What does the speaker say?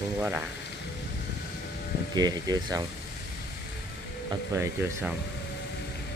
Cũng quá đã. Bên kia thì chưa xong, ếch chưa xong.